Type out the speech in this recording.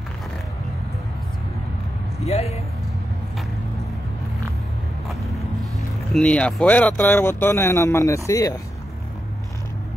Yeah. Ni afuera trae botones en las manecillas.